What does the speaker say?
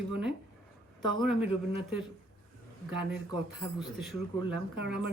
জীবনে তখন আমি রবীন্দ্রনাথের গানের কথা বুঝতে শুরু করলাম, কারণ আমার।